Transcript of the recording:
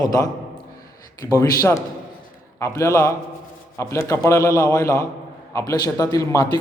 होता की भविष्यात आपल्याला आपल्या कपाळाला लावायला आपल्या शेतातील माती.